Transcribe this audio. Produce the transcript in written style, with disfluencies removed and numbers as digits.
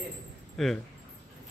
예.